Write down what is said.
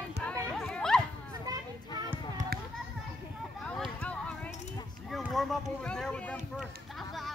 You can warm up over there with them first.